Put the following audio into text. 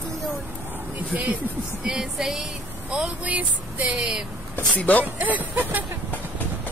And say always the Seatbelt.